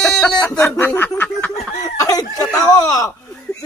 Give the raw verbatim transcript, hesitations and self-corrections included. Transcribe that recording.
Letter B. Ay, katawa.